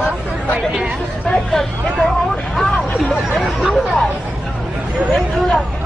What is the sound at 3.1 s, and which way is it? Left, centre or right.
Chatter, centre.